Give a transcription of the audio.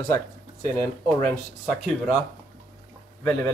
Sagt, ser ni en Orange Sakura. Väldigt, väldigt.